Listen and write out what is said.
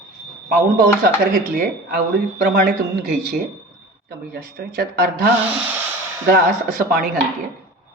पाऊण बाऊल साखर घेतली आहे, आवडीप्रमाणे तुम्ही घ्यायची आहे, कमी जास्त. याच्यात अर्धा ग्लास असं पाणी घालते आहे.